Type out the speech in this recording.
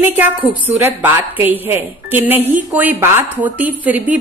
ने क्या खूबसूरत बात कही है कि नहीं कोई बात होती फिर भी।